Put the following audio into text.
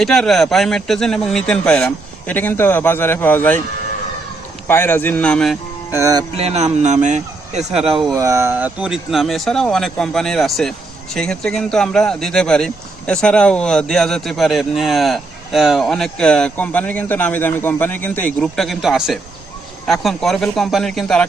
এটার পাইমেট্রোজিন এবং নিতেন পাইরাম, এটা কিন্তু বাজারে পাওয়া যায় পাইরাজিন নামে, প্লেনাম নামে, এছাড়াও তরিত নামে, এছাড়াও অনেক কোম্পানির আছে। সেই ক্ষেত্রে কিন্তু আমরা দিতে পারি। এছাড়াও দেওয়া যেতে পারে অনেক কোম্পানির কিন্তু নামি দামি কোম্পানির কিন্তু এই গ্রুপটা কিন্তু আছে। এখন করবেল কোম্পানির কিন্তু আর।